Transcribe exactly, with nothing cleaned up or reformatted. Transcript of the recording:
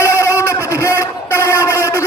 Round పదిహేడు వందల యాభై.